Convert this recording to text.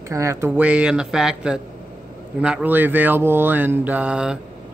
Kind of have to weigh in the fact that they're not really available and